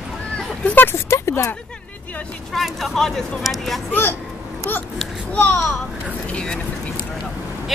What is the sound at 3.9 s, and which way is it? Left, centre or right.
Speech, left.